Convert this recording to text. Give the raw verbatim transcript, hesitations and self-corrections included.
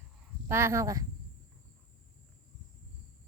ป้าเฮากะ